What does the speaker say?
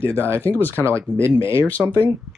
Did that. I think it was kind of like mid-May or something.